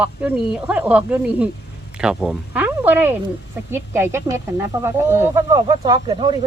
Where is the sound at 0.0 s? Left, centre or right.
Centre.